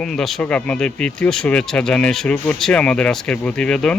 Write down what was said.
দর্শক, আপনাদের প্রীতি ও শুভেচ্ছা জানিয়ে শুরু করছি আমাদের আজকের প্রতিবেদন।